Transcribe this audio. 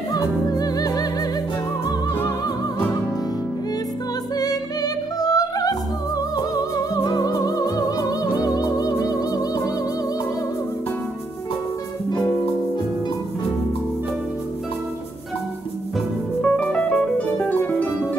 Estás en mi corazón.